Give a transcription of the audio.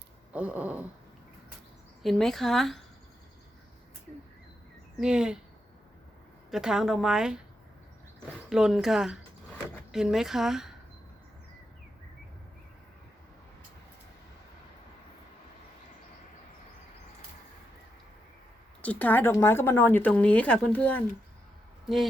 โอ้ เห็นไหมคะ นี่ กระถางดอกไม้ หล่นค่ะ เห็นไหมคะ สุดท้ายดอกไม้ก็มานอนอยู่ตรงนี้ค่ะเพื่อนๆ นี่